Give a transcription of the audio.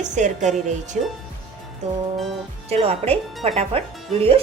Share કરી રહી છું. તો ચલો, આપણે ફટાફટ વિડીયો.